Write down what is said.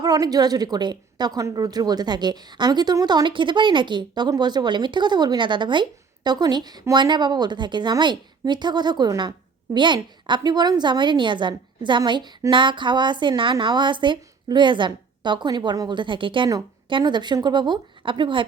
অনেক জোরাজুরি করে। তখন রুদ্র বলতে থাকে, আমি কি তোর মতো অনেক খেতে পারি নাকি? তখন বজ্র বলে, মিথ্যে কথা বলবি না দাদা ভাই। তখনই ময়নার বাবা বলতে থাকে, জামাই মিথ্যা কথা কইও না, বিয়াইন আপনি বরং জামাইরে নিয়ে যান, জামাই না খাওয়া আছে না নাওয়া আছে, লইয়া যান। তখনই বর্মা বলতে থাকে, কেন কেন দেবশঙ্কর বাবু আপনি ভয়